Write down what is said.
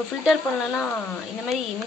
Filter பண்ணலன்னா இந்த மாதிரி.